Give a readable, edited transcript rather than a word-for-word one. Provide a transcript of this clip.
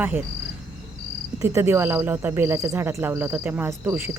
बाहेर. तिथं दिवा लावला होता, बेलाच्या झाडात लावला होता, त्यामुळे आज तुळशीत.